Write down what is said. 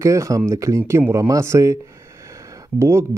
Hamda Klinki Muramasa, Blok.